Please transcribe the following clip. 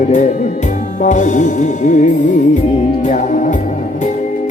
마음이냐.